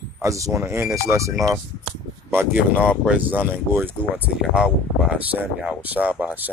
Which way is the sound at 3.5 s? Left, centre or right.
Right.